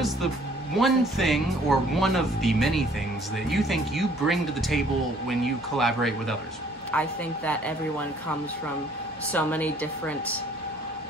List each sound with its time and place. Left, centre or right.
0.7 s speech: centre
9.3 s speech: centre